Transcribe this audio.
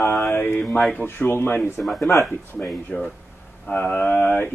Michael Schulman is a mathematics major.